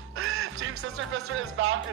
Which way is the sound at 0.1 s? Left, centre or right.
Right.